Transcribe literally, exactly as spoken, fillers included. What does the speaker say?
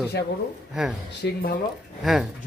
গরু। হ্যাঁ। শিং ভালো। হ্যাঁ।